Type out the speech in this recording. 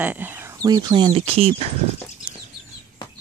But we plan to keep.